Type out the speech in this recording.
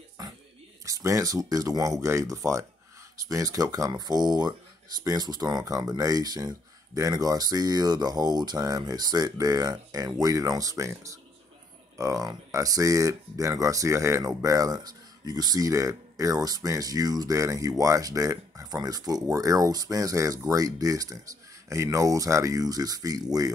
Spence is the one who gave the fight. Spence kept coming forward. Spence was throwing combinations. Danny Garcia the whole time has sat there and waited on Spence. I said Danny Garcia had no balance. You can see that Errol Spence used that and he watched that from his footwork. Errol Spence has great distance and he knows how to use his feet well.